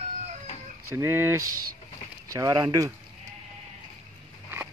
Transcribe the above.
Jenis Jawa Randu.